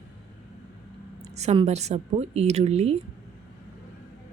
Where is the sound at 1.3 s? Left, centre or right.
Right.